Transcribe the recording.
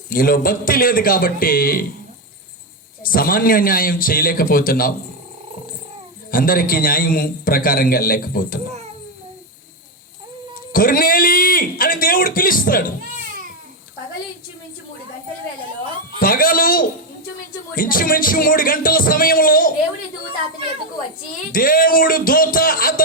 నీలో భక్తి లేదు కాబట్టి సామాన్య న్యాయం చేయలేకపోతున్నావు, అందరికీ న్యాయము ప్రకారంగా లేకపోతున్నావు. కొర్నేలి అని దేవుడు పిలుస్తాడు. పగలు ఇంచుమించు 3 గంటల వేళలో, పగలు ఇంచుమించు ఇంచుమించు 3 గంటల సమయంలో దేవుని దూత అతని యొద్దకు వచ్చి, దేవుడు దూత.